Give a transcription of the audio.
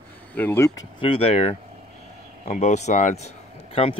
They're looped through there on both sides. Come